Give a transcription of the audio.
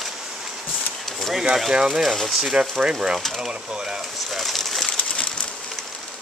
What do we got down there? Let's see that frame rail. I don't want to pull it out and scratch it.